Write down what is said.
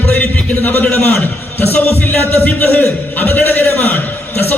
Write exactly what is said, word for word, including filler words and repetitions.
പ്രേരിപ്പിക്കുന്നത് അപകടമാണ്. തസവ്വുഫില്ലാത്ത ഫിഖ്ഹ് അപകടകരമാണ്. തസവ്വുഫ്.